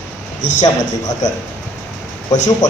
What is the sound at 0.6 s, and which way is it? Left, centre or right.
Speech, left.